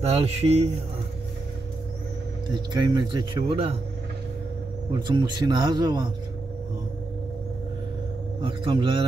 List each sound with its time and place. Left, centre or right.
0.0 s speech: right
2.5 s speech: centre
4.9 s speech: centre
8.4 s speech: right